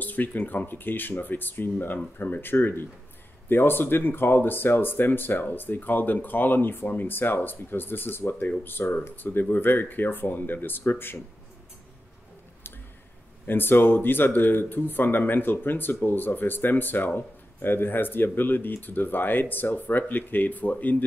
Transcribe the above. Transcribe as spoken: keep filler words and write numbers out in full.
Frequent complication of extreme um, prematurity. They also didn't call the cells stem cells. They called them colony-forming cells because this is what they observed. So they were very careful in their description. And so these are the two fundamental principles of a stem cell. Uh, it has the ability to divide, self-replicate for individual.